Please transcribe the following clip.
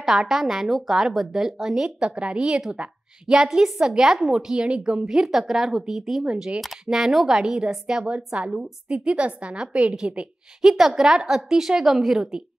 Tata nano कारबद्दल अनेक तक्रारी येत होता. यातली सगळ्यात मोठी आणि गंभीर तक्रार होती ती म्हणजे नॅनो गाडी रस्त्यावर चालू स्थितीत असताना पेट घेते. ही तक्रार अतिशय गंभीर होती.